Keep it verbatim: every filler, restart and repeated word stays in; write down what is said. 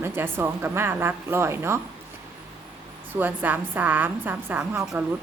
นะจ๊ะสองกับมาหลักร้อยเนาะ ส่วนสามสาม สามสามเฮาก็หลุด